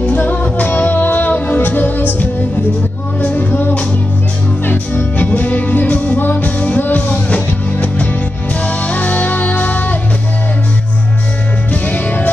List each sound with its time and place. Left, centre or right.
0.0 s music: left
11.7 s music: left